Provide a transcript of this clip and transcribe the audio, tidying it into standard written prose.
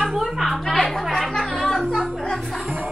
Muối phòng.